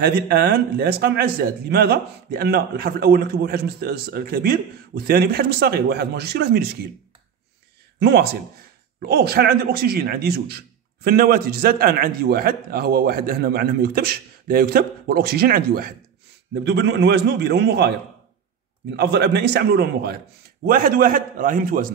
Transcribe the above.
هذه الآن لاصقه مع ال Z، لماذا؟ لأن الحرف الأول نكتبه بالحجم الكبير والثاني بالحجم الصغير، واحد majuscule واحد minuscule. نواصل. ال O شحال عندي الأكسجين؟ عندي زوج. في النواتج Zn عندي واحد، ها هو واحد هنا معناه ما يكتبش، لا يكتب، والاكسجين عندي واحد. نبدو نوازنوا بلون مغاير، من أفضل أبنائي يستعملوا لون مغاير. واحد واحد راهي متوازنة.